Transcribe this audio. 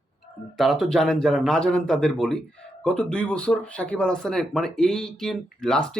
তারা তো জানেন, যারা না জানেন তাদের বলি, গত 2 বছর সাকিব আল হাসানের মানে এই টিম লাস্ট।